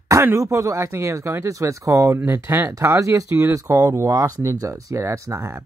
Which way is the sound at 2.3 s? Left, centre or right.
Right.